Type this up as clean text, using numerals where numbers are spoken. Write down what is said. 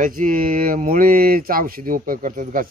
त्याची मुळीचा औषधी उपयोग करतात.